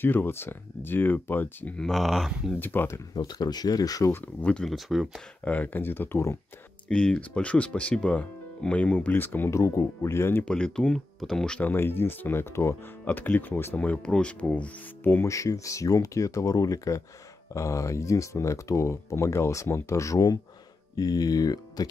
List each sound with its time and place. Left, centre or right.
0.0 s speech: left
1.8 s speech: centre
2.6 s speech: left
3.2 s speech: left
4.1 s speech: centre
4.6 s speech: centre
5.4 s speech: centre
6.9 s speech: centre
9.5 s speech: left
10.4 s speech: centre
11.7 s speech: left
13.0 s speech: left
13.7 s speech: centre
15.2 s speech: left